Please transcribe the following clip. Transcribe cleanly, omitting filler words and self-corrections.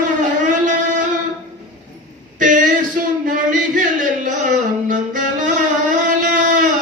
பேசும் மொழிகள் எல்லாம் நந்தலாலா.